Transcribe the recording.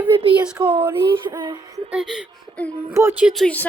Wybiję z goli, bo cię coś.